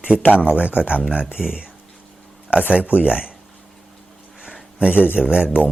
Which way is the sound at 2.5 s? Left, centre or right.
Right.